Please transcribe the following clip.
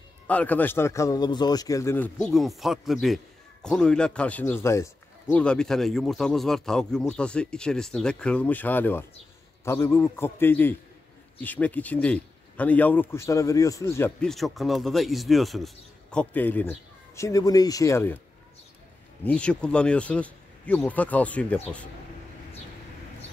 Arkadaşlar, kanalımıza hoş geldiniz. Bugün farklı bir konuyla karşınızdayız. Burada bir tane yumurtamız var. Tavuk yumurtası, içerisinde kırılmış hali var. Tabii bu kokteyl değil. İçmek için değil. Hani yavru kuşlara veriyorsunuz ya, birçok kanalda da izliyorsunuz kokteylini. Şimdi bu ne işe yarıyor? Niçin kullanıyorsunuz? Yumurta kalsiyum deposu.